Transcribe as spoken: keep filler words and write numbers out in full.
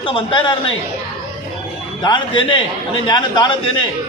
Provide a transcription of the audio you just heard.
म्हणता येणार नाही. दान देणे आणि ज्ञानदान देणे.